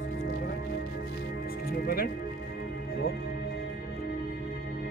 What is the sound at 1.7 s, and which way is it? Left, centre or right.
Music, left.